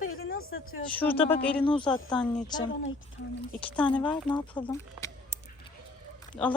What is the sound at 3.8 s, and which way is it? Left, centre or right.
Speech, centre.